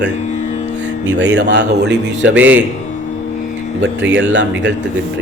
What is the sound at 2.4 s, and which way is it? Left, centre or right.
Speech, centre.